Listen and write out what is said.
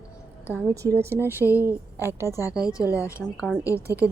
তো আমি চিরচেনা সেই একটা জায়গায় চলে আসলাম, কারণ এর থেকে।